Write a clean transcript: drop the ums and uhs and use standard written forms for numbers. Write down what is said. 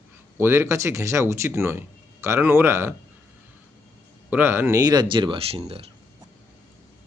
ওদের কাছে ঘেঁষা উচিত নয়, কারণ ওরা নেই রাজ্যের বাসিন্দার।